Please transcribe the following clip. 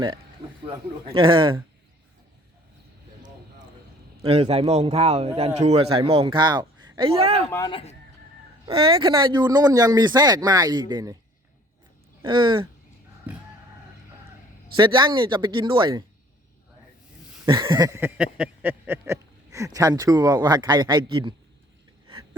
เนี่ย เฟืองด้วย เออ เออใส่หม้อหุงข้าวอาจารย์ชูใส่หม้อหุงข้าวไอ้ยา มานะ เอ๊ะขนาดอยู่โน่นยังมีแทรกมาอีกเดนี่ เออ เสร็จยังนี่จะไปกินด้วย ชันชูบอกว่าใครให้กิน